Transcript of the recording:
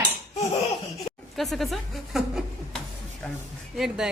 कसं कसं? एकदा.